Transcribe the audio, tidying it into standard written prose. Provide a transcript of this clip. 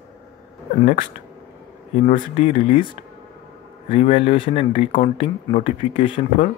Next, university released revaluation and recounting notification for